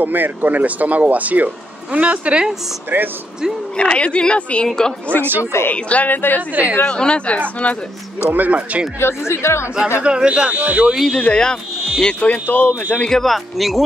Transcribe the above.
Comer con el estómago vacío? Unas 3. ¿Tres? Sí. Ay, yo sí unas 5. 5, 6. La neta, yo sí soy dragoncita. Unas 3, unas 3. Comes machín. Yo sí soy dragoncita. La neta, yo vi desde allá y estoy en todo, me decía mi jefa, ningún.